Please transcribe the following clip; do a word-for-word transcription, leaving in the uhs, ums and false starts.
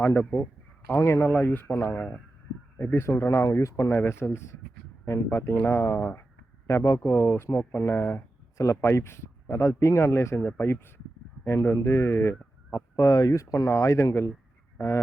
ஆண்டப்போ அவங்க என்னெல்லாம் யூஸ் பண்ணாங்க, எப்படி சொல்கிறேன்னா அவங்க யூஸ் பண்ண வெசல்ஸ் அண்ட் பார்த்தீங்கன்னா டொபாக்கோ ஸ்மோக் பண்ண சில பைப்ஸ், அதாவது பீங்கான்லேயே செஞ்ச பைப்ஸ் அண்ட் வந்து அப்போ யூஸ் பண்ண ஆயுதங்கள்.